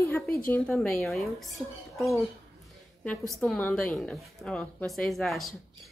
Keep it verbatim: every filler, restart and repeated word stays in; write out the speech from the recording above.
Rapidinho também, ó. Eu tô me acostumando ainda. Ó, vocês acham?